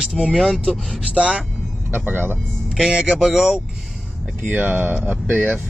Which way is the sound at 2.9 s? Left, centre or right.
Right.